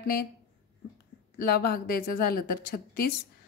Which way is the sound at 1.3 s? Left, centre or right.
Left.